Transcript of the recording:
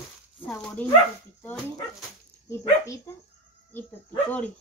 Saborín y Pepitoria y Pepita y Pepitoria.